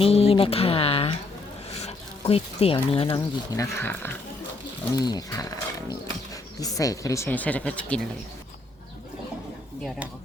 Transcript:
นี่นะคะ ก๋วยเตี๋ยวเนื้อน้องหญิงนะคะ นี่ค่ะนี่พิเศษคือดิฉันก็จะกินเลย เดี๋ยวเรา